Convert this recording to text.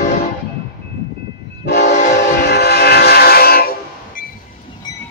(no speech)